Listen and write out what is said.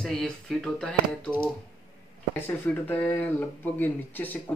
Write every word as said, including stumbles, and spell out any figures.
ये फिट होता है तो ऐसे फिट होता है, लगभग ये नीचे से कुछ।